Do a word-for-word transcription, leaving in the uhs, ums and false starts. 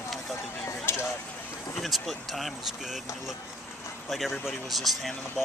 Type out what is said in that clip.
I thought they did a great job. Even splitting time was good, and it looked like everybody was just handing the ball.